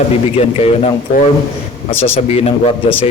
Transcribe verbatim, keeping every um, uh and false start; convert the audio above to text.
Bibigyan kayo ng form at sasabihin ng gwardiya sa